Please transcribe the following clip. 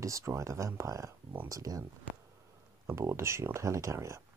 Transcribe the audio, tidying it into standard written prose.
Destroy the vampire once again aboard the S.H.I.E.L.D. helicarrier.